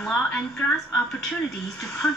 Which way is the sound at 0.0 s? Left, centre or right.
Centre.